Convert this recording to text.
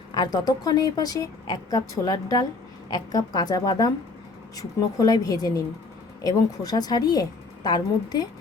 আর ততক্ষণে এপাশে 1 কাপ ছোলার ডাল, 1 কাপ কাঁচা বাদাম শুকনো খোলায় ভেজে নিন এবং খোসা ছাড়িয়ে তার মধ্যে।